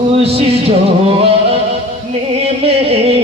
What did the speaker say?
জোয়ানি।